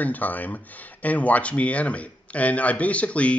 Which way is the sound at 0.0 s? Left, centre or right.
Left.